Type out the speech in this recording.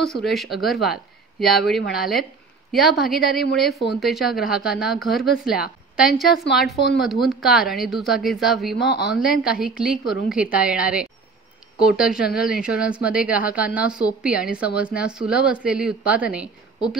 सुरेश अगरवाल यावेळी म्हणालेत, या भागीदारीमुळे फोनपेच्या ग्राहकांना घरबसल्या त्यांच्या स्मार्टफोनमधून कार आणि दुचाकीचा विमा ऑनलाईन काही क्लिकवरून घेता येणार आहे. कोटक जनरल इन्शुरन्समध्ये ग्राहकांना सोपी आणि समजण्यास सुलभ असलेली उत्पादने उपलब्ध.